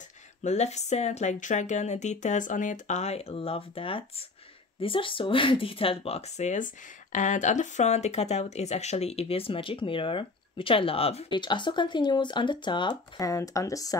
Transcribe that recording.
Maleficent, like dragon details on it. I love that. These are so well detailed boxes. And on the front, the cutout is actually Evie's magic mirror, which I love, which also continues on the top and on the side.